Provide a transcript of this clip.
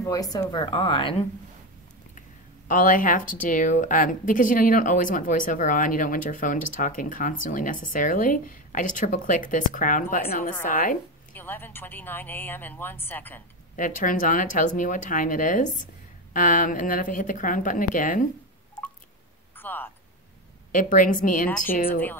VoiceOver on, all I have to do, because you know you don't always want VoiceOver on, you don't want your phone just talking constantly necessarily. I just triple click this crown button on the side. 11:29 a.m. and 1 second. It turns on, it tells me what time it is. And then if I hit the crown button again, clock, it brings me into